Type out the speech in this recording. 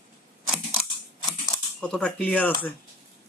কতটা ক্লিয়ার আছে।